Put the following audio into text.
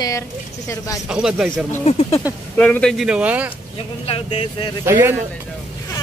Si Sir Buddy. Ako ba advisor mo? Wala naman tayong ginawa. Yung cum laude, sir. Ayan.